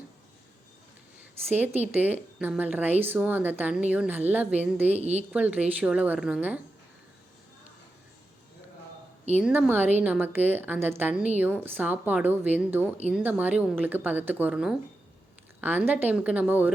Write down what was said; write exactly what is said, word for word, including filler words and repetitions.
சேர்த்திட்டு நம்ம ரைஸும் அந்த தண்ணியும் நல்லா வெந்து ஈக்குவல் ரேஷியோவில் வரணுங்க. இந்த மாதிரி நமக்கு அந்த தண்ணியும் சாப்பாடும் வெந்தும் இந்த மாதிரி உங்களுக்கு பதத்துக்கு வரணும். அந்த டைமுக்கு நம்ம ஒரு